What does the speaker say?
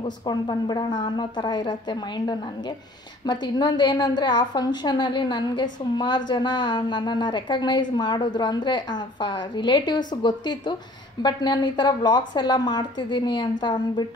ಮುಗಿಸ್ಕೊಂಡು ಬಂದುಬಿಡೋಣ ಅನ್ನೋ ಥರ ಇರುತ್ತೆ ಮೈಂಡು ನನಗೆ. ಮತ್ತು ಇನ್ನೊಂದು ಏನಂದರೆ, ಆ ಫಂಕ್ಷನಲ್ಲಿ ನನಗೆ ಸುಮಾರು ಜನ ನನ್ನನ್ನು ರೆಕಗ್ನೈಸ್ ಮಾಡಿದ್ರು. ಅಂದರೆ ರಿಲೇಟಿವ್ಸ್ ಗೊತ್ತಿತ್ತು, ಬಟ್ ನಾನು ಈ ಥರ ವ್ಲಾಗ್ಸ್ ಎಲ್ಲ ಮಾಡ್ತಿದ್ದೀನಿ ಅಂತ ಅಂದ್ಬಿಟ್ಟು.